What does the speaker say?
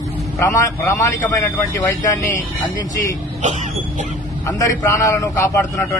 ప్రామాణికమైనటువంటి వైద్యాన్ని అందించి అందరి ప్రాణాలను కాపాడుతున్నటువంటి.